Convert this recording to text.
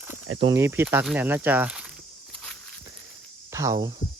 ไอ้ตรงนี้พี่ตั๊กเนี่ยน่าจะ เผา